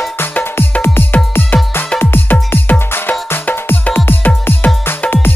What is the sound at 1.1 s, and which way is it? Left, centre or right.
Music, left.